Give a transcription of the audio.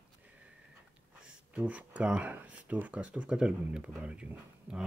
Stówka, stówka, stówka też bym nie pogardził.